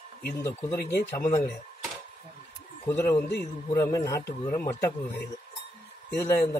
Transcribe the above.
இந்த குதிரைக்கும் சம்மந்தம் கிடையாது. குதிரை வந்து இது பூராமே நாட்டு குதிரை, மட்டை குதிரை. இது இதில் இந்த.